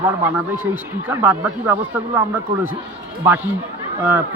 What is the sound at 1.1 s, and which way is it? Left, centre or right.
Speech, centre.